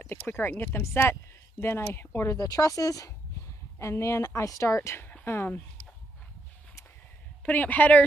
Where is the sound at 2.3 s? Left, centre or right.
Left.